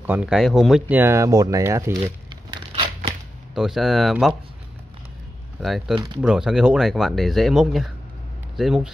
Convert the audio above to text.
Còn cái humic bột này thì tôi sẽ bóc. Đây, tôi đổ sang cái hũ này các bạn để dễ múc nhé, dễ múc.